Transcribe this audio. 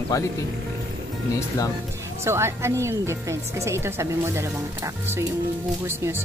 Quality, ini-slump. So, ano yung difference? Kasi ito sabi mo dalawang truck. So, yung buhos nyo.